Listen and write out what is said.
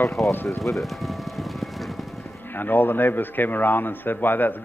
Horses with it. And all the neighbors came around and said, "Why, that's